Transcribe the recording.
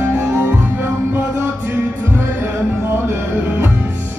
Lambada titreyen alev.